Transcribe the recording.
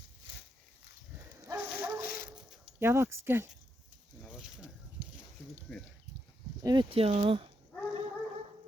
Ya bak gel. Şuna baksana. Su gitmiyor. Evet ya.